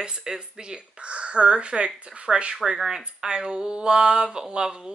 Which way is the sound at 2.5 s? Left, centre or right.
Right.